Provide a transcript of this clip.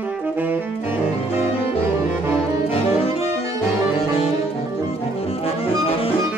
(no speech)